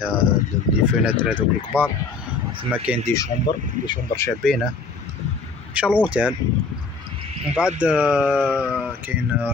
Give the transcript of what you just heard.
Les fenêtres هذوك الكبار. ثم كاين des chambres شابينه شغل اوتيل. ومن بعد كاين.